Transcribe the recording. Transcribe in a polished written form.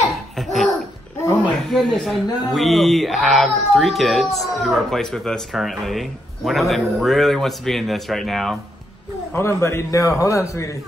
Oh my goodness, I know. We have three kids who are placed with us currently. One of them really wants to be in this right now. Hold on, buddy. No, hold on, sweetie.